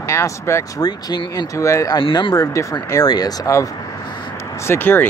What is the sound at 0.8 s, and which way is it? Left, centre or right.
Speech, left.